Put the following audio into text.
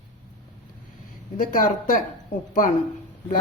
ഇത് കറുത്ത ഉപ്പാണ്.